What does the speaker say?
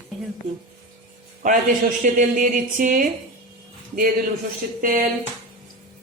কড়াইতে সর্ষে তেল দিয়ে দিচ্ছি, দিয়ে দিলাম সর্ষের তেল।